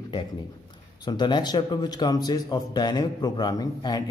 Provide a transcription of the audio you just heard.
Technique. So the next chapter which comes is of dynamic programming and